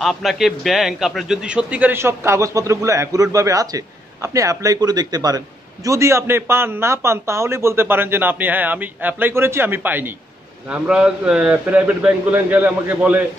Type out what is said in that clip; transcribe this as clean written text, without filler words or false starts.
আপনাকে ব্যাংক, আপনার যদি সত্যিকারের সব কাগজপত্রগুলো অ্যাকুরেটভাবে আছে, আপনি অ্যাপ্লাই করে দেখতে পারেন। যদি আপনি পান না পান তাহলে বলতে পারেন যে না, আপনি হ্যাঁ আমি অ্যাপ্লাই করেছি, আমি পাইনি। আমরা প্রাইভেট ব্যাংকগুলো গেলে আমাকে বলে।